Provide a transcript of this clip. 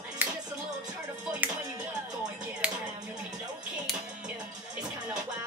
It's just a little turtle for you when you wanna go and get around. You be low key, yeah. It's kinda wild.